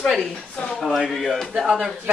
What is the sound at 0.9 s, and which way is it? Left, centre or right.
Speech, centre.